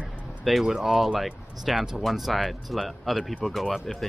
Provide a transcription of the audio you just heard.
They would all like stand to one side to let other people go up if they